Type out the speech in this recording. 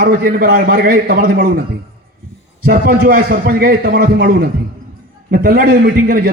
વચ્ચે એને બહાર ગઈ, તમારાથી મળવું નથી. સરપંચો આય, સરપંચ ગઈ, તમારાથી મળવું નથી. ને તલાટીઓ મિટિંગ કરીને.